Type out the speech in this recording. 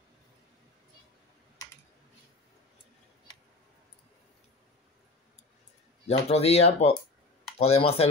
Y otro día, pues, podemos hacer.